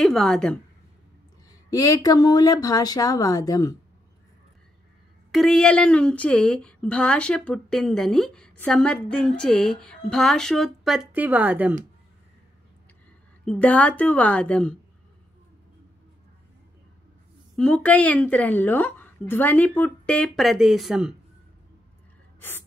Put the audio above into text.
వాదం, ఏకమూల భాషావాదం. క్రియల నుంచే భాష పుట్టిందని సమర్థించే భాషోత్పత్తివాదం, ధాతువాదం. ముఖయంత్రంలో ధ్వని పుట్టే ప్రదేశం.